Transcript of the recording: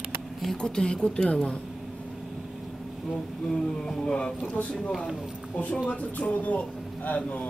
ええことええことやわ。僕は今年のお正月ちょうど。